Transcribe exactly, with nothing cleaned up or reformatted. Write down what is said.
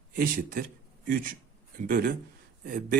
Eşittir üç bölü beş.